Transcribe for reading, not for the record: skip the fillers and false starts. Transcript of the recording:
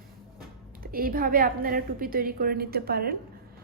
এইভাবে আপনারা টুপি তৈরি করে নিতে পারেন।